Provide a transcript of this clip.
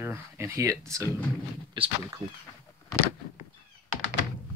And hit, so it's pretty cool.